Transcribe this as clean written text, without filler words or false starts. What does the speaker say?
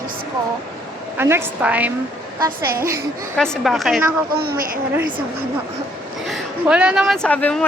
Ko. Ah, next time. Kasi, Kasi bakit? Titignan ko kung may error sa ano ko. Wala naman, sabi mo.